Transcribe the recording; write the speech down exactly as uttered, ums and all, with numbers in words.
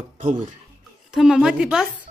Power. Tamam, hadi bas.